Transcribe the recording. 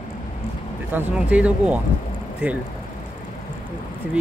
Det tar inte så lång tid att gå till.